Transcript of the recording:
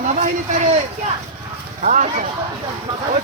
বাহিনী। হ্যাঁ।